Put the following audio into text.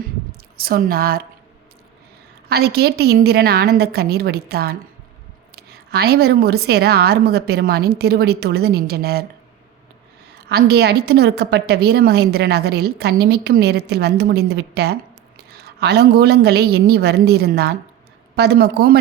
சொன்னார். அதை கேட்டு இந்திரன் ஆனந்த கண்ணீர் வடித்தான். அனைவரும் ஒரு சேர ஆறுமுகப் பெருமானின் திருவடி தொழுது நின்றனர். அங்கே அடித்து நொறுக்கப்பட்ட வீரமகேந்திர நகரில் கண்ணிமைக்கும் நேரத்தில் வந்து முடிந்துவிட்ட அலங்கோலங்களை எண்ணி வருந்தியிருந்தான். பதும கோம.